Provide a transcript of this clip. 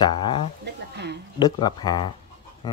Xã Đức Lập Hạ. Đức Lập Hạ.